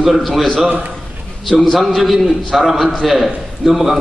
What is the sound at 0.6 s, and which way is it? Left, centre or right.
Speech, right.